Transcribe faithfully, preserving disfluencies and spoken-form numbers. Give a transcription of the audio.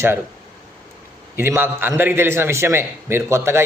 ఇది మాకు అందరికీ తెలిసిన విషయమే. మీరు కొత్తగా.